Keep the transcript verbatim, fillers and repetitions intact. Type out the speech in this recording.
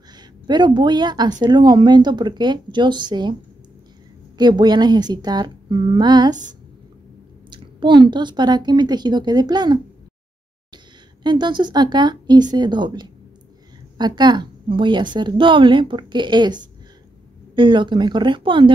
Pero voy a hacerle un aumento porque yo sé que voy a necesitar más puntos para que mi tejido quede plano. Entonces acá hice doble. Acá voy a hacer doble porque es lo que me corresponde.